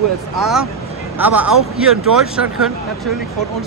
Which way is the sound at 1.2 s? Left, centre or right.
Centre.